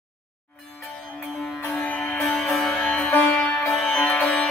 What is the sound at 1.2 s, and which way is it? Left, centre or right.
Music, centre.